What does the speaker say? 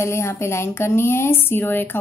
पहले यहाँ पे लाइन करनी है, शिरोरेखा।